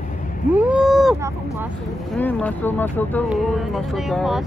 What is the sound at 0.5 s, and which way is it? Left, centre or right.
Vehicle, centre.